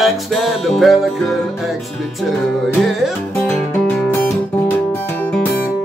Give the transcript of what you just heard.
Axed and the pelican axed me too, yeah.